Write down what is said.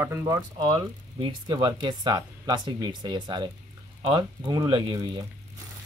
Cotton buds all beads के work के साथ, प्लास्टिक बीड्स है ये सारे, और घुंघरू लगी हुई है।